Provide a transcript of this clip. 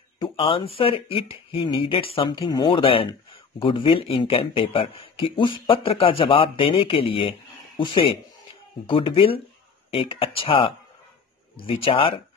To answer it he needed something more than goodwill, ink and paper, कि उस पत्र का जवाब देने के लिए उसे गुडविल, एक अच्छा विचार।